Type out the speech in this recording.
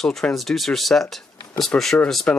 Transducer set. This brochure has spent